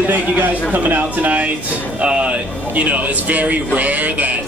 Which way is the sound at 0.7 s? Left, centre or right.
Right.